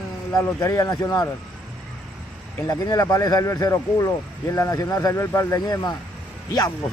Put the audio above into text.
La Lotería Nacional. En la quiniela Palé salió el cero culo y en la Nacional salió el par de ñema. Diablo.